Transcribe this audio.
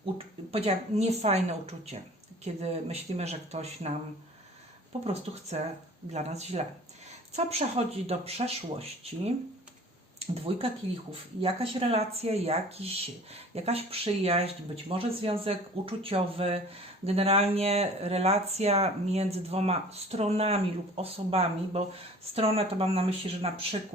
Powiedziałam, niefajne uczucie, kiedy myślimy, że ktoś nam po prostu chce dla nas źle. Co przechodzi do przeszłości? Dwójka kielichów, jakaś relacja, jakaś przyjaźń, być może związek uczuciowy, generalnie relacja między dwoma stronami lub osobami, bo strona to mam na myśli, że na przykład